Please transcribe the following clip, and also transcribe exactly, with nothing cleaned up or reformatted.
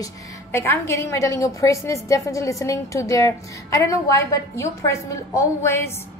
Like I'm getting, my darling, your person is definitely listening to their, I don't know why, but your person will always